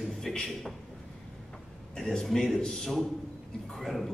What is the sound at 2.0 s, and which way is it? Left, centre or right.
A man's voice, centre.